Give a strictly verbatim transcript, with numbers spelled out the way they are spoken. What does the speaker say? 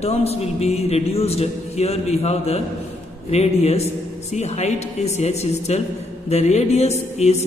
Terms will be reduced. Here we have the radius. See, height is h itself. The radius is